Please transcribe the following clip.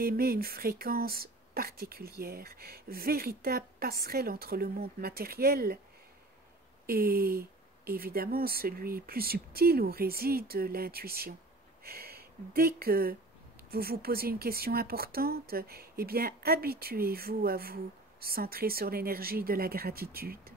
Émet une fréquence particulière, véritable passerelle entre le monde matériel et évidemment celui plus subtil où réside l'intuition. Dès que vous vous posez une question importante, eh bien habituez-vous à vous centrer sur l'énergie de la gratitude.